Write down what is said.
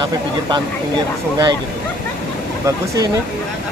Kafe pinggir sungai gitu. Bagus sih ini.